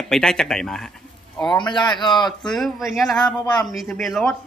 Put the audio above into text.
ไปได้จากไหนมาฮะ อ๋อไม่ได้ก็ซื้อไปงั้นนะฮะเพราะว่ามีทะเบียนรถ